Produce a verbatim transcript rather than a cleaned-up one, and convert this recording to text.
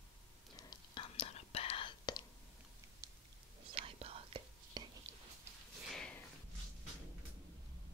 I'm not a bad cyborg.